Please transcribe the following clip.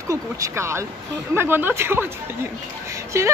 Kukucskál. Meggondolt, hogy ott vagyunk. És én